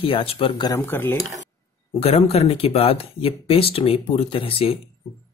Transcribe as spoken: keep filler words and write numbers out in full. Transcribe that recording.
की आंच पर गरम कर लें। गरम करने के बाद ये पेस्ट में पूरी तरह से।